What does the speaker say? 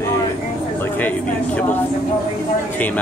Like, hey, the kibble came